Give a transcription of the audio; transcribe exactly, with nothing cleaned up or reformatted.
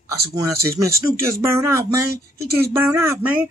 I said, going, I says, man, Snoop just burned off, man. He just burned off, man.